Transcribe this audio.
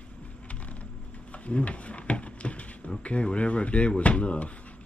Okay, whatever I did was enough.